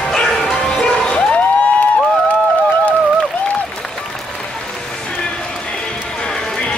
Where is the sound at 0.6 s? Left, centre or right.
Left.